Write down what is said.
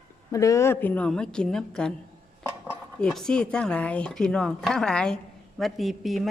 มาเด้อพี่น้องมากินนำกัน เอฟซีทั้งหลาย พี่น้องทั้งหลาย หวัดดีปีใหม่